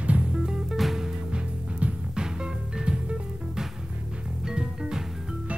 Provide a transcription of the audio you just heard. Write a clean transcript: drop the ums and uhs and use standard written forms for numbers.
(no speech)